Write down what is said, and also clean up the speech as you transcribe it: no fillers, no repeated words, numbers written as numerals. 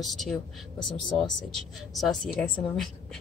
Too, with some sausage. So I'll see you guys in a minute.